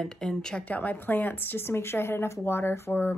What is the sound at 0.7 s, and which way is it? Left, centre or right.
Speech, left.